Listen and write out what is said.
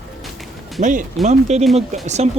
May, ma'am, pwede mag... Saan po